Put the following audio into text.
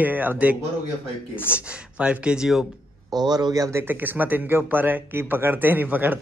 अब देख ओवर हो गया 5 kg। 5 kg over हो गया। अब देखते किस्मत इनके ऊपर है कि पकड़ते नहीं पकड़ते।